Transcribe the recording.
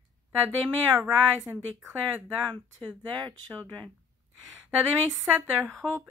That they may arise and declare them to their children, that they may set their hope